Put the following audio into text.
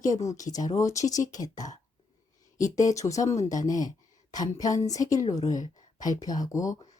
학예부 기자로 취직했다. 이때 조선문단에 단편 색일로를 발표하고